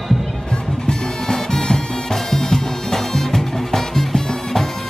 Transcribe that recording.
(no speech)